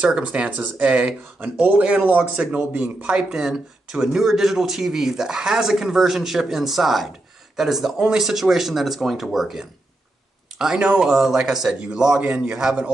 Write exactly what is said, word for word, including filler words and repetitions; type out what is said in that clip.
Circumstances, A, an old analog signal being piped in to a newer digital T V that has a conversion chip inside. That is the only situation that it's going to work in. I know, uh, like I said, you log in, you have an